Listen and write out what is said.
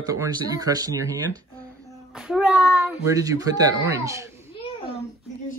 The orange that you crushed in your hand? Crush. Where did you put that orange? Because.